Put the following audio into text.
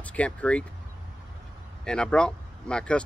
Camp Creek, and I brought my custom